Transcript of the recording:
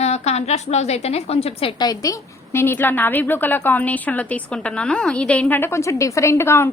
Contrast blouse అయితేనే కొంచెం set అయిద్ది. నేను ఇట్లా navy blue colour కాంబినేషన్లో తీసుకుంటున్నాను. ఇదేంటంటే కొంచెం డిఫరెంట్గా.